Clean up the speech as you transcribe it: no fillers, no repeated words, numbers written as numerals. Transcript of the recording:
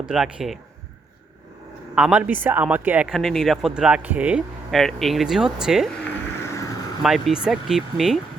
রাখে। আমার ভিসা আমাকে এখানে নিরাপদ রাখে এর ইংরেজি হচ্ছে, My visa keep me.